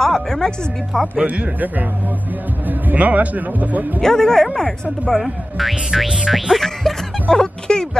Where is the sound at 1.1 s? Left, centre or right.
Right.